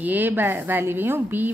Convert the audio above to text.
A வேல்யூவையும் B.